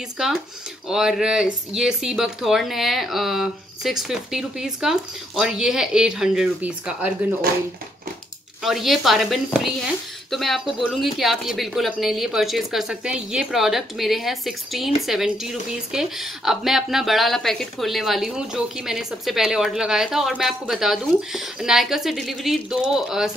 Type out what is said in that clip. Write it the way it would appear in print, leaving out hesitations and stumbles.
का, और ये सी बकथॉर्न है 650 रुपीज़ का, और ये है 800 रुपीज़ का अर्गन ऑयल, और ये पैराबेन फ्री है। तो मैं आपको बोलूँगी कि आप ये बिल्कुल अपने लिए परचेज़ कर सकते हैं। ये प्रोडक्ट मेरे हैं 1670 रुपीज़ के। अब मैं अपना बड़ा वाला पैकेट खोलने वाली हूँ जो कि मैंने सबसे पहले ऑर्डर लगाया था। और मैं आपको बता दूँ, नायका से डिलीवरी 2